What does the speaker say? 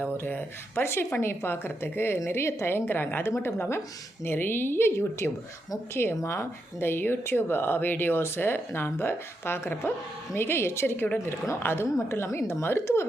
ஒரு பரீட்சை பண்ணி பார்க்குறதுக்கு நிறைய தயங்குறாங்க. அது மட்டும் இல்லாமல் நிறைய யூடியூப், முக்கியமாக இந்த யூடியூப் வீடியோஸை நாம் பார்க்குறப்ப மிக எச்சரிக்கையுடன் இருக்கணும். அதுவும் மட்டும் இல்லாமல் இந்த மருத்துவ.